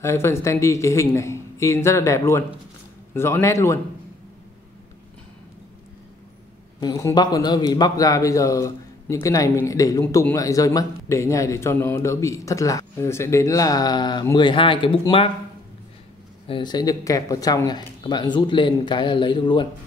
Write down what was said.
Đây, phần standee cái hình này in rất là đẹp luôn, rõ nét luôn. Mình cũng không bóc nữa vì bóc ra bây giờ những cái này mình để lung tung lại rơi mất. Để này để cho nó đỡ bị thất lạc. Rồi sẽ đến là 12 cái bookmark sẽ được kẹp vào trong này, các bạn rút lên cái là lấy được luôn.